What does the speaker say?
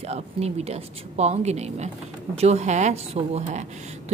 अपनी भी डस्ट छुपाऊंगी नहीं मैं, जो है सो वो है। तो।